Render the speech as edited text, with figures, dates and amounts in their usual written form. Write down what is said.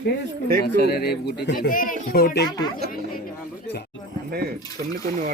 Take two. సరే, రేపు కుట్టించాను. No, take two. అంటే కొన్ని కొన్ని.